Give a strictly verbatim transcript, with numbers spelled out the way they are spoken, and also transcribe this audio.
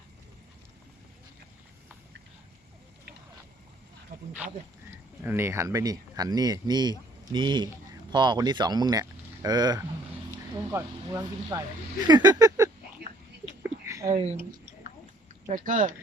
ขอบคุณครับเนี่ย นี่หันไปนี่ หันนี่ นี่ นี่ พ่อคนที่สองมึงเนี่ย เออ ลงก่อนกำลังกินไก่ ไอ้ แบเกอร์